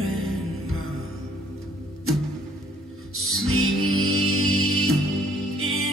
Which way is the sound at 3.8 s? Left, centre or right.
Right.